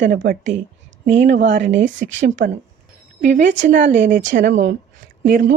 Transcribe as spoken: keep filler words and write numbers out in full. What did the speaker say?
బట్టి నేను వారిని శిక్షింపను. వివేచన లేని జనము నిర్మూ.